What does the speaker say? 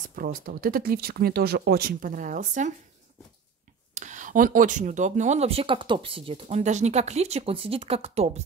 Просто. Вот этот лифчик мне тоже очень понравился. Он очень удобный. Он вообще как топ сидит. Он даже не как лифчик, он сидит как топ.